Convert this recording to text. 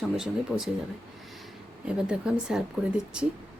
সঙ্গে সঙ্গে পৌঁছে যাবে। এবার দেখো আমি সার্ভ করে দিচ্ছি।